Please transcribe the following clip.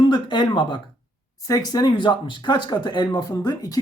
Fındık, elma bak. 80'e 160. Kaç katı elma fındığın? 2.